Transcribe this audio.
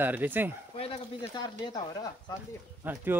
चाहिँ पहिलाको विजय चारले त हो र सन्दीप। त्यो।